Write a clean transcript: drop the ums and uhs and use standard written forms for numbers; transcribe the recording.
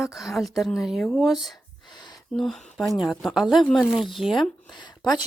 Так, альтернаріоз. Ну, понятно. Але в мене є.